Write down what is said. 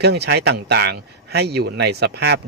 รื่องใช้ต่างๆ ให้อยู่ในสภาพ